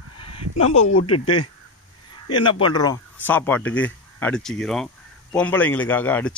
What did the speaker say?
நம்ம விட்டுட்டு என்ன பண்ணுறோம்? சாப்பாட்டுக்கு அடிச்சுக்கிறோம், பொம்பளைங்களுக்காக அடிச்சு.